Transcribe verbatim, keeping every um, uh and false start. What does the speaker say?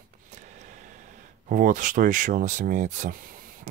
Вот, что еще у нас имеется.